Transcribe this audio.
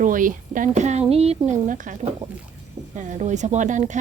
โรยด้านข้างนิดนึงนะคะ ทุกคน โรยเฉพาะด้านข้าง